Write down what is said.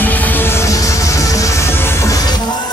(no speech)